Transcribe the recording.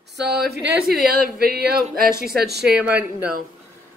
So if you didn't see the other video, as she said, shame on you. No.